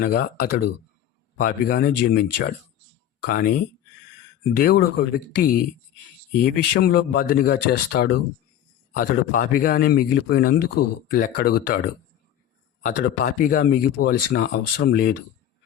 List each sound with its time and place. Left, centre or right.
0.0 s speech: left
1.4 s speech: left